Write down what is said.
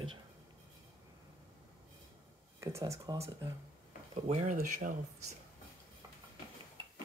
Good sized closet though. But where are the shelves?